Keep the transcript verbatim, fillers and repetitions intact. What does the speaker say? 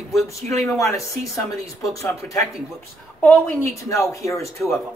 Groups. You don't even want to see some of these books on protecting groups. All we need to know here is two of them.